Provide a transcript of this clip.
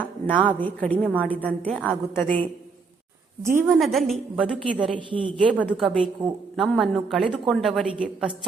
ನಾವೇ ಕಡಿಮೆ ಮಾಡಿದಂತೆ ಆಗುತ್ತದೆ. ಜೀವನದಲ್ಲಿ ಬದುಕಿದರೆ ಹೀಗೆ ಬದುಕಬೇಕು. ನಮ್ಮನ್ನು ಕಳೆದುಕೊಂಡವರಿಗೆ.